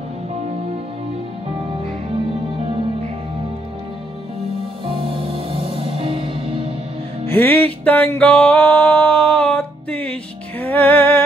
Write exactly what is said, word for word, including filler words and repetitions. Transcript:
Ich, dein Gott, dich kenne.